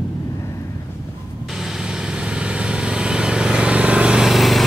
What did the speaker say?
(no speech)